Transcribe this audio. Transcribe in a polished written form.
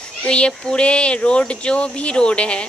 तो ये पूरे रोड जो भी रोड है।